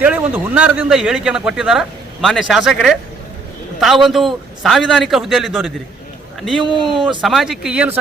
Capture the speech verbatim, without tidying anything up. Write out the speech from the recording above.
ಹೇಳಿ ಒಂದು ಹುನ್ನಾರದಿಂದ ಹೇಳಿಕೆಯನ್ನು ಕೊಟ್ಟಿದ್ದಾರೆ. ಮಾನ್ಯ ಶಾಸಕರೇ, ತಾವೊಂದು ಸಾಂವಿಧಾನಿಕ ಹುದ್ದೆಯಲ್ಲಿದ್ದವರಿದ್ದೀರಿ. ನೀವು ಸಮಾಜಕ್ಕೆ ಏನು.